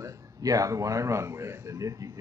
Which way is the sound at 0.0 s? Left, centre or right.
Right.